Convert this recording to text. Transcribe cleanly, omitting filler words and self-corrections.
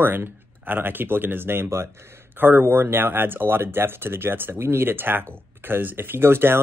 I keep looking at his name, but Carter Warren now adds a lot of depth to the Jets that we need at tackle, because if he goes down,